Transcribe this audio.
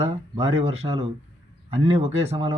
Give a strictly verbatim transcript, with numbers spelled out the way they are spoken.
భారీ వర్షాలు అన్నీ ఒకే సమయంలో.